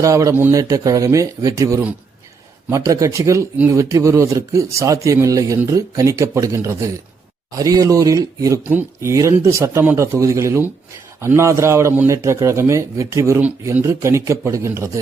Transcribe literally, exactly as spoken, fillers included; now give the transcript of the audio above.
திராவிட முன்னேற்றக் கழகமே வெற்றி பெறும். மற்ற கட்சிகள் இங்கு வெற்றி பெறுவதற்கு சாத்தியமில்லை என்று கணிக்கப்படுகின்றது. அரியலூரில் இருக்கும் இரண்டு சட்டமன்ற தொகுதிகளிலும் அண்ணா திராவிட முன்னேற்றக் கழகமே வெற்றி பெறும் என்று கணிக்கப்படுகின்றது.